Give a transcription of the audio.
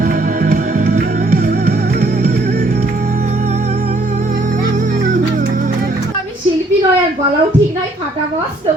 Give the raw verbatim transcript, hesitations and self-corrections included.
আমি শিল্পী নয় আর গলাও ঠিক নয়, ফাটা বস।